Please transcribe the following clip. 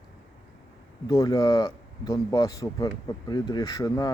Доля Донбасу предрешена.